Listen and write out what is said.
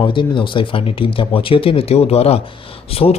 આવી હતી અને નવસારી ફાયરની ટીમ ત્યાં પહોંચી હતી અને તેઓ દ્વારા શોધ.